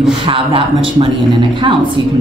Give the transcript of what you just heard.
You have that much money in an account so you can